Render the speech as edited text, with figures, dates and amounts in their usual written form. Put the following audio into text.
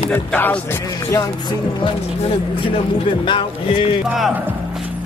1,000. Young team, gonna move it mountains. Yeah.